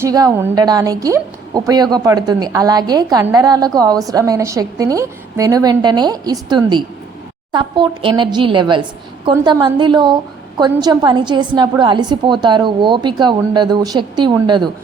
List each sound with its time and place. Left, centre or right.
0.0 s a woman's voice: centre